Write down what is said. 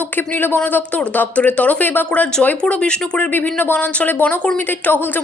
পদক্ষেপ নিল বন দপ্তর। দপ্তরের তরফে বাঁকুড়ার জয়পুর ও বিষ্ণুপুরের বিভিন্ন বনাঞ্চলে বনকর্মীদের টহল।